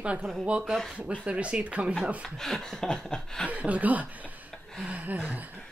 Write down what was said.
I kind of woke up with the receipt coming up. I was like, oh.